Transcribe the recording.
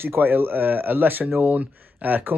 Quite a lesser known company.